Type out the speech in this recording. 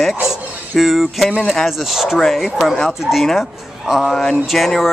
Mix, who came in as a stray from Altadena on January.